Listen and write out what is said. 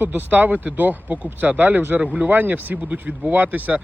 Доставити до покупця. Далі вже регулювання всі будуть відбуватися.